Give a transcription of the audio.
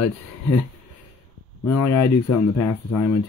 But, well, I gotta do something to pass the time.